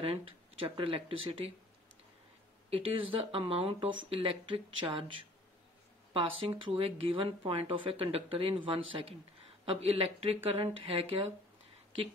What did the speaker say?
Current, chapter electricity. It is the amount of electric charge passing through a given point of a conductor in 1 second. अब electric current है क्या कि